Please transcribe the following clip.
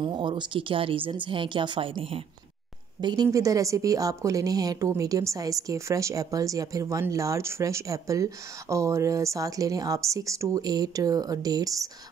और उसकी क्या रीज़न्स हैं, क्या फ़ायदे हैं। Beginning with the recipe, आपको लेने हैं 2 मीडियम साइज़ के फ्रेश एप्पल्स या फिर 1 लार्ज फ्रेश एप्पल और साथ लेने आप 6 to 8 dates.